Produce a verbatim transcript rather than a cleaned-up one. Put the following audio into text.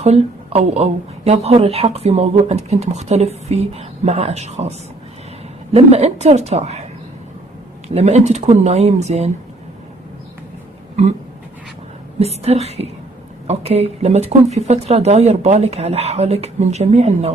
أو أو يظهر الحق في موضوع أنت كنت مختلف فيه مع أشخاص. لما أنت ترتاح، لما أنت تكون نايم زين، مسترخي، okay، لما تكون في فترة داير بالك على حالك من جميع النواحي.